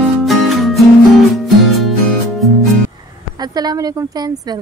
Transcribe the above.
अस्सलाम वालेकुम फ्रेंड्स,